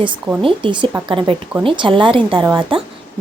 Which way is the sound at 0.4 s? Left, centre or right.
Right.